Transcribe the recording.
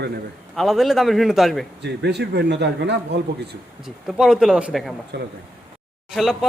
নেবে। আলাদা নিলে দামের ভিন্নতা আসবে। জি, বেশি ভিন্নতা আসবে না, অল্প কিছু। জি, তো পরবর্তী দর্শক দেখে আমরা। চলো তাই। মাশাআল্লাহ।